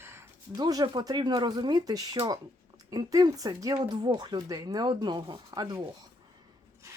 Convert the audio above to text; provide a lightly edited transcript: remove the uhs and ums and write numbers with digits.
Дуже потрібно розуміти, що інтим — це діло двох людей, не одного, а двох.